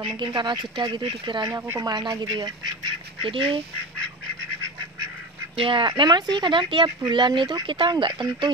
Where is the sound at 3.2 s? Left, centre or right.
Right.